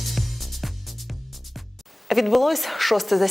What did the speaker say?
Відбулось шосте.